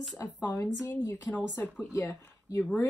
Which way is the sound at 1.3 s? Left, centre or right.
Left.